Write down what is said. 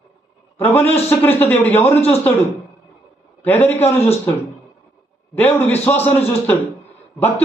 ప్రభుయేసుక్రీస్తు దేవుడు ఎవరిని చూస్తాడు? పేదరికాన్ని చూస్తాడు. దేవుడు విశ్వాసాన్ని చూస్తాడు. భక్తి.